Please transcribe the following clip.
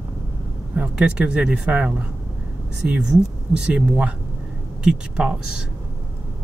Alors, qu'est-ce que vous allez faire, là? C'est vous ou c'est moi? Qui qui passe?